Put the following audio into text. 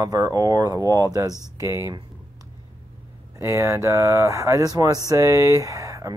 Or the Waldez game. And I just want to say I'm